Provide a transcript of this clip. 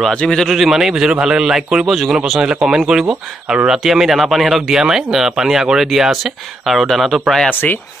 আৰু আজিৰ ভিডিঅ'টো ইমানেই। ভিডিঅ'টো ভাল লাগিলে লাইক কৰিব, যিকোনো প্ৰশ্ন থাকিলে কমেণ্ট কৰিব। আৰু ৰাতি আমি দানা পানী সিহঁতক দিয়া নাই, পানী আগৰে দিয়া আছে আৰু দানাটো প্ৰায় আছেই।